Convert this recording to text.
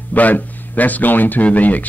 But that's going to the